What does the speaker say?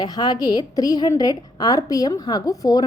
ಹಾಗೆಯೇ 300 RPM ಹಾಗೂ 4.